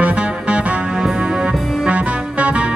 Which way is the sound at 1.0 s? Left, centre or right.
Centre.